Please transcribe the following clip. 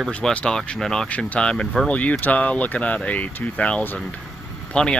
Rivers West Auction and auction time in Vernal, Utah, looking at a 2000 Pontiac.